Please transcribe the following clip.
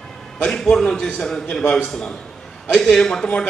పరిపూర్ణం చేశారని నేను భావిస్తున్నాను. అయితే మొట్టమొదటి.